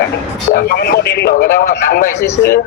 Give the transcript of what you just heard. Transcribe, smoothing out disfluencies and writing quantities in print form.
แต่ว่ามันบ่เด่นดอก แต่ว่ากันไว้ซื่อ